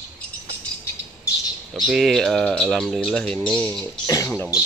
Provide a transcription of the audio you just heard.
Tapi alhamdulillah ini mudah-mudahan.